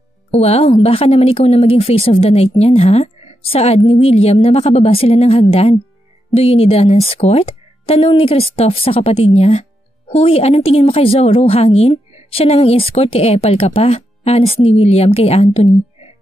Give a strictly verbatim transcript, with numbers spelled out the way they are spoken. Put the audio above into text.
Wow, baka naman ikaw na maging face of the night niyan, ha? Saad ni William nang makababa sila ng hagdan. Do you need an escort? Tanong ni Christoph sa kapatid niya. Huy, anong tingin mo kay Zorro, hangin? Siya nang ang escort, e epal ka pa. Anas ni William kay Anthony.